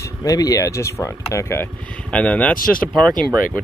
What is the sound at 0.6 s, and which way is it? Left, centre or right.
Speech, left.